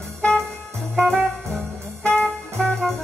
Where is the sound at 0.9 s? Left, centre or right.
Centre.